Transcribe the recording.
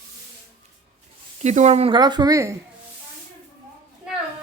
কি তোমার মন খারাপ সুমি? না।